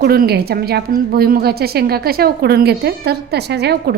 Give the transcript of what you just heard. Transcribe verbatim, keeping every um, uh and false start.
उकडून घ्यायच्या. म्हणजे आपण भुईमुगाच्या शेंगा कशा उकडून घेतो तर तशाच ह्या उकडून.